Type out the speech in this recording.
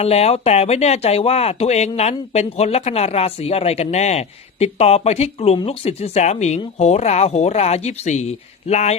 แล้วแต่ไม่แน่ใจว่าตัวเองนั้นเป็นคนลัคนาราศีอะไรกันแน่ ติดต่อไปที่กลุ่มลูกศิษย์สินแสหมิง โหราโหรา24ไลน์